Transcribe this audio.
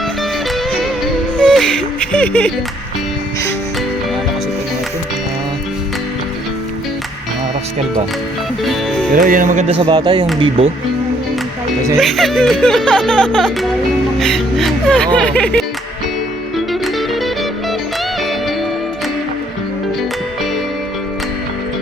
Mga ano kasi ito mga ito, mga rascal ba? Pero yan ang maganda sa bata, yung bibo. Kasi oo.